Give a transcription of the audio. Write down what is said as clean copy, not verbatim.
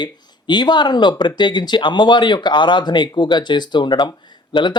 ఈ వారంలో ప్రత్యేకించి అమ్మవారి యొక్క ఆరాధన ఎక్కువగా చేస్తూ ఉండడం, లలిత.